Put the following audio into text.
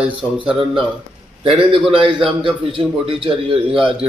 संवसारान ना. तेणें देखून आयज आमकां फिशींग बोटीचेर हिंगा.